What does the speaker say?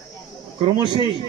ক্রমশই।